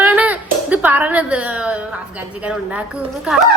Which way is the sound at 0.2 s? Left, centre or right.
Centre.